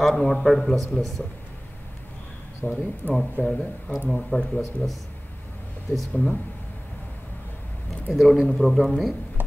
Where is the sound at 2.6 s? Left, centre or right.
Left.